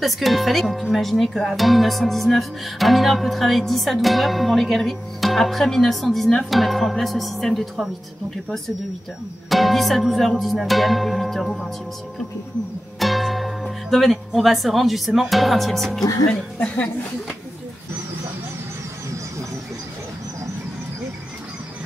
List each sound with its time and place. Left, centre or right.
0.0 s music: centre
9.5 s music: centre
13.0 s speech: centre
16.3 s speech: left